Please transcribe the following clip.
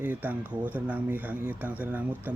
Etaṃ kho saraṇaṃ meghaṃ, etaṃ saraṇamuttamaṃ,